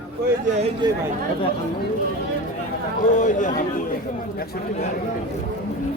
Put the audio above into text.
ওই যে, এই যে ভাই, ওই যে।